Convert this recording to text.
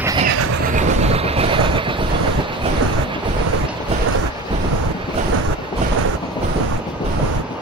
(no speech)